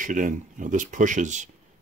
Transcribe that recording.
It in. You know, this pushes.